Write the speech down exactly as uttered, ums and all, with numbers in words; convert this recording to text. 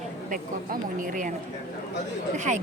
ബെക്കോപ്പ മൊനീറിയാണ്. ഇത്.